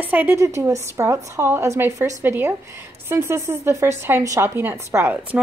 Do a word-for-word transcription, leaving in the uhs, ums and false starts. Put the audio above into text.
Decided to do a Sprouts haul as my first video since this is the first time shopping at Sprouts.